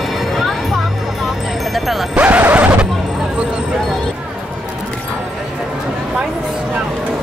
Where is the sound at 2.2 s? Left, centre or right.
Right.